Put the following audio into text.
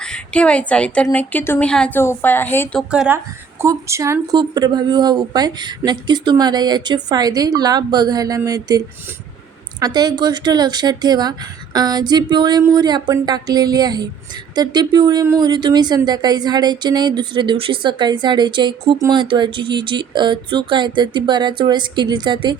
ठेवायचा आहे. तर नक्की तुम्ही हा जो उपाय आहे तो करा. खूप छान, खूप प्रभावी हा उपाय, नक्कीच तुम्हाला याचे फायदे लाभ बघायला मिळतील. आता एक गोष्ट लक्षात ठेवा, जी पिवळी मोहरी आपण टाकलेली आहे तर ती पिवळी मोहरी तुम्ही संध्याकाळी झाडायची नाही, दुसऱ्या दिवशी सकाळी झाडायची आहे. खूप महत्त्वाची ही जी चूक आहे तर ती बऱ्याच वेळेस केली जाते.